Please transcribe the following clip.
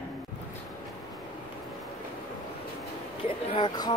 Get in our car.